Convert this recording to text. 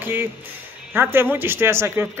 Que já tem muito estresse aqui hoje.